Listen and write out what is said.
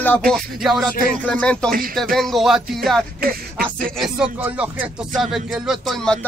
La voz y ahora te incremento y te vengo a tirar. ¿Qué hace eso con los gestos? Sabes que lo estoy matando.